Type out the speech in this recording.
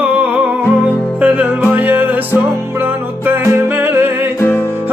En el valle de sombra no temeré.